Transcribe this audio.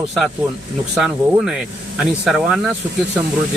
पावसातून नुकसान होऊ नये आणि सर्वांना सुखी समृद्धी.